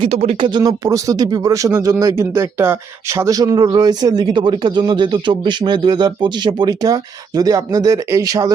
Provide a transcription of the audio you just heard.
লিখিত পরীক্ষার জন্য প্রস্তুতি প্রিপারেশনের জন্য কিন্তু একটা সাজেশন রয়েছে। লিখিত পরীক্ষার জন্য যেহেতু 24 মে 2025-এ পরীক্ষা, যদি আপনাদের এই